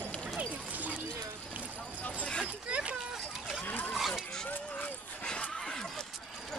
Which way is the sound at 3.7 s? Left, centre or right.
Left.